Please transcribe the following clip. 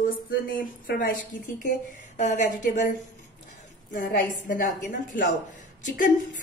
दोस्त ने फरमाइश की थी कि वेजिटेबल राइस बना के ना खिलाओ, चिकन।